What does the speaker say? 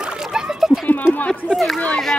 Hey, Mom, watch. This is a really round.